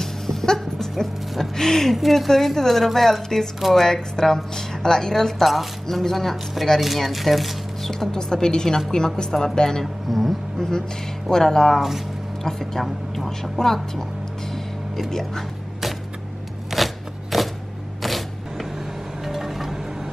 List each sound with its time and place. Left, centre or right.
0.0 s music: centre
0.9 s a woman's voice: centre
2.0 s a woman's voice: centre; by 5.3 s left
5.4 s a woman's voice: centre
8.1 s speech: left
10.0 s speech: centre
10.6 s a woman's voice: centre
12.8 s speech: centre
13.4 s a woman's voice: centre
15.0 s a woman's voice: centre
16.7 s scissors: centre
18.0 s a sound: centre
19.2 s music: centre